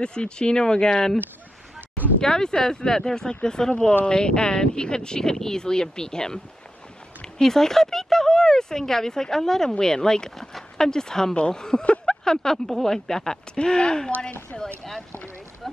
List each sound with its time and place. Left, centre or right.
0.0 s speech: left
2.1 s speech: centre
13.6 s speech: left
15.6 s a sound: centre